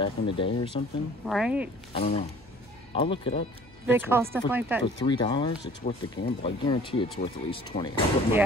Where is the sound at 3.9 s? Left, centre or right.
Centre.